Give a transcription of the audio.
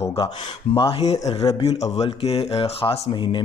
होगा। माह रबीउल अव्वल के ख़ास महीने।